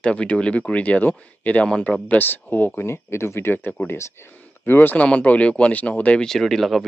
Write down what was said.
Ekta video hoile bi kuri dia tu yate aman para bless hobo koine etu video ekta kuri di ase. Viewers khan, aman para hoile koa nishina hodai bi charity laga.